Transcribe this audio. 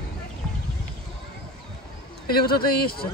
Или вот это и есть?